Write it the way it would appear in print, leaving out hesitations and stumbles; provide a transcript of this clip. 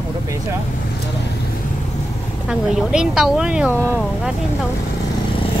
Thằng người vô đến tàu đó nhờ, cái đến tàu.